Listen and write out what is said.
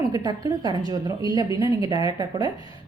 நமக்கு டக்குன்னு கரைஞ்சி வந்துடும். இல்லை அப்படின்னா நீங்கள் டைரெக்டாக கூட